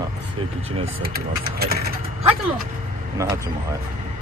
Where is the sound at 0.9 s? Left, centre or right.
Right.